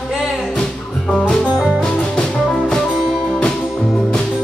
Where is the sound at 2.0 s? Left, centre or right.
Centre.